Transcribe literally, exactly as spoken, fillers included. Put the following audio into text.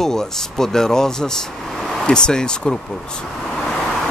Poderosas e sem escrúpulos.